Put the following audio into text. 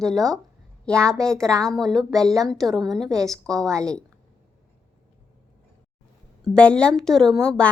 ఇందులో 50 గ్రాములు బెల్లం తురుమును వేసుకోవాలి. బెల్లం తురుము.